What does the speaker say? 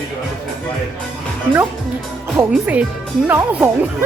นกหงส์สิ น้องหงส์